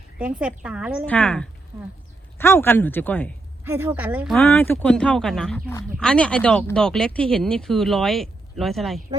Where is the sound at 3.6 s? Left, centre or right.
Centre.